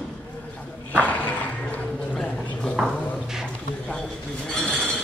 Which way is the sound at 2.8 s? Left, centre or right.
Centre.